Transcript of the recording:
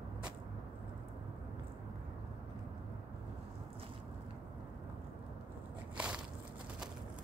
(no speech)